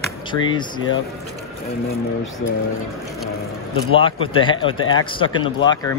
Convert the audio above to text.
Trees, yep. And then there's the block with the axe stuck in the block. I